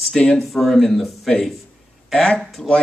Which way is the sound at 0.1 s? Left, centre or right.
Centre.